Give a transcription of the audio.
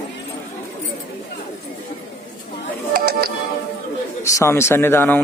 స్వామి సన్నిధానం.